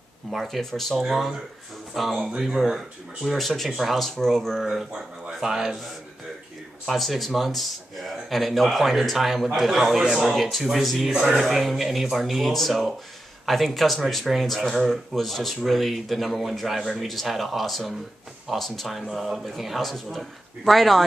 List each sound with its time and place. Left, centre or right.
0.3 s speech: centre
0.9 s speech: centre
4.6 s speech: centre
6.9 s speech: centre
11.1 s speech: centre
11.4 s speech: centre